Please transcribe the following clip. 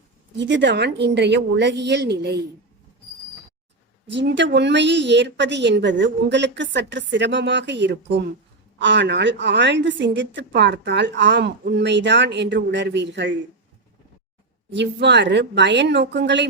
இதுதான் இன்றைய உலகியல் நிலை. இந்த உண்மையை ஏற்பது என்பது உங்களுக்கு சற்று சிரமமாக இருக்கும். ஆனால் ஆழ்ந்து சிந்தித்துப் பார்த்தால் ஆம், உண்மைதான் என்று உணர்வீர்கள். இவ்வாறு பயன் நோக்கங்களை.